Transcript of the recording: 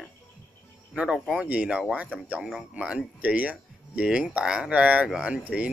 Nó đâu có gì là quá trầm trọng đâu, mà anh chị á, diễn tả ra rồi anh chị.